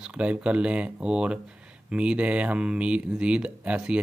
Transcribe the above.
Subscribe कर लें और उम्मीद है हम मज़ीद ऐसी।